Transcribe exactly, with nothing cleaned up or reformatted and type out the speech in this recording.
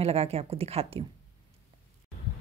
मैं लगा के आपको दिखाती हूँ।